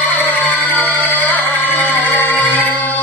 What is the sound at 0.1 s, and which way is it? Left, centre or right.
Music, left.